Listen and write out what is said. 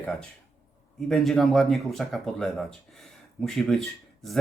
I będzie nam ładnie kurczaka podlewać. Musi być.